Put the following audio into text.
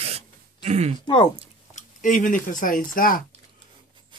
Well, even if I say it's that.